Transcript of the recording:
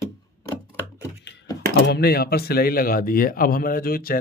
अब हमने यहाँ पर सिलाई लगा दी है। अब हमारा जो चैन